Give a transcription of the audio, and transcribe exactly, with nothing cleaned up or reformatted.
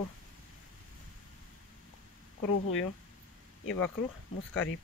Круглую. И вокруг мускарип.